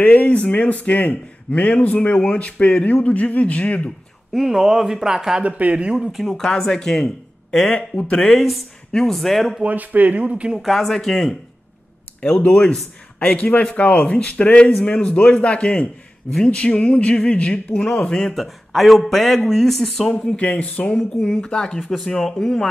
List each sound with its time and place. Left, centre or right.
0.0 s speech: left
4.3 s speech: centre
5.4 s speech: right
6.1 s speech: centre
6.7 s speech: centre
7.7 s speech: left
9.1 s speech: centre
9.7 s speech: right
10.6 s speech: centre
12.2 s speech: left
18.3 s speech: centre
20.5 s speech: left
20.8 s speech: left
21.9 s speech: centre